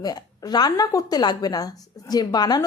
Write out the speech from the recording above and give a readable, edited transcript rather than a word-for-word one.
রান্না করতে লাগবে না, যে বানানো।